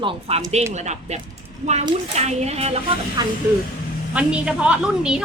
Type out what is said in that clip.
ลองความเด้งระดับแบบวาวุ่นใจนะคะ แล้วข้อสำคัญคือ มันมีเฉพาะรุ่นนี้